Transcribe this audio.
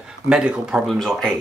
medical problems or age.